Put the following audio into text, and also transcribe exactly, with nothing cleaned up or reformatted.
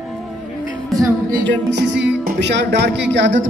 सी सी बिशार डार की क़यादत।